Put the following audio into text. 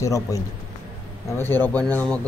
0 point. അപ്പോൾ 0 പോയിൻറ്റിന് നമുക്ക്.